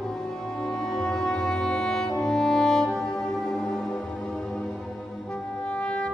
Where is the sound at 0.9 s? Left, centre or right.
Centre.